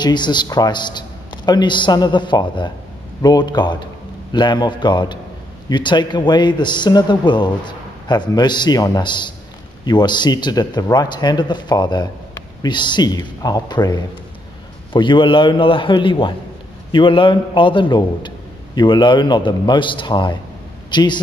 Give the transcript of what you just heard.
Jesus Christ, only Son of the Father, Lord God, Lamb of God, you take away the sin of the world, have mercy on us. You are seated at the right hand of the Father, receive our prayer. For you alone are the Holy One, you alone are the Lord, you alone are the Most High, Jesus.